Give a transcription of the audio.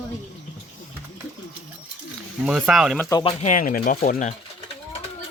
มื้อเช้านี่มันตกบักแฮงนี่แม่นบ่ฝนน่ะ